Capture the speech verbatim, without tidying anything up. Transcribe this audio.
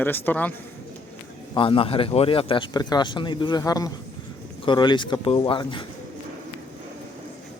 Ресторан пана Григорія теж прикрашений дуже гарно. Королівська пивоварня.